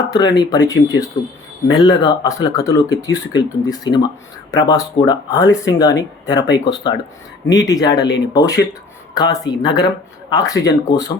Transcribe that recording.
పాత్రలని పరిచయం చేస్తూ మెల్లగా అసలు కథలోకి తీసుకెళ్తుంది సినిమా. ప్రభాస్ కూడా ఆలస్యంగానే తెరపైకొస్తాడు. నీటి జాడ లేని భవిష్యత్, కాశీ నగరం, ఆక్సిజన్ కోసం.